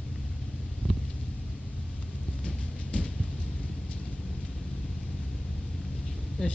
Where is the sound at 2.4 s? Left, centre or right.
Left.